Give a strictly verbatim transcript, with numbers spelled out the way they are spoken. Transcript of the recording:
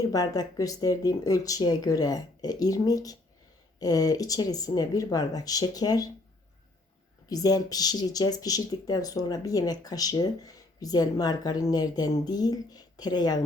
Bir bardak gösterdiğim ölçüye göre e, irmik, e, içerisine bir bardak şeker. Güzel pişireceğiz. Pişirdikten sonra bir yemek kaşığı güzel margarinlerden değil, tereyağı.